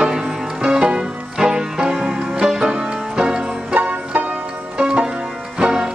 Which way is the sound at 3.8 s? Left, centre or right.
Right.